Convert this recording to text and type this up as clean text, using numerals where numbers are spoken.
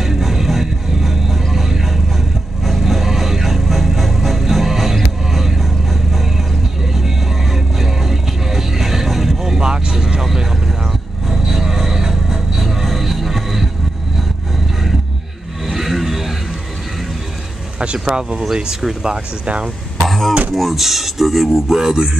The whole box is jumping up and down. I should probably screw the boxes down. I heard once that they would rather